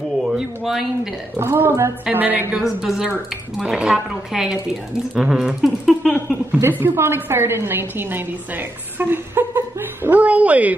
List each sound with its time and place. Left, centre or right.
0.2 s speech: centre
1.3 s a woman's voice: right
2.5 s a woman's voice: centre
6.6 s a woman's voice: right